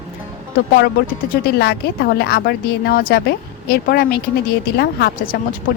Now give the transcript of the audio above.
তো পরবর্তীতে যদি লাগে তাহলে আবার দিয়ে নেওয়া যাবে। এরপর আমি এখানে দিয়ে দিলাম হাফ চা চামচ।